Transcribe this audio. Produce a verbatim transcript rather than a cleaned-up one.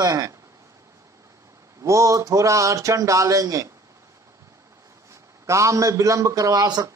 हैं, वो थोड़ा अड़चन डालेंगे, काम में विलंब करवा सकते।